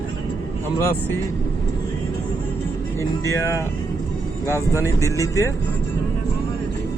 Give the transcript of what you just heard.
আমরা আছি ইন্ডিয়া রাজধানী দিল্লিতে।